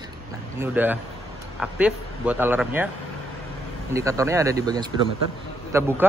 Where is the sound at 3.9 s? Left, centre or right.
Centre.